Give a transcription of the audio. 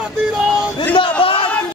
जिंदाबाद।